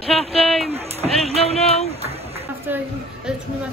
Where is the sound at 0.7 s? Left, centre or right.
Right.